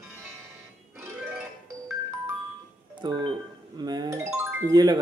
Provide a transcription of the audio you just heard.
तो मैं ये लगा।